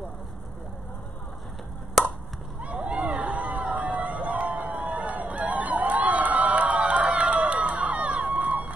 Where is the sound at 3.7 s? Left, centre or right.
Right.